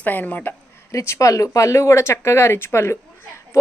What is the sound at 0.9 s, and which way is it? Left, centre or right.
Speech, left.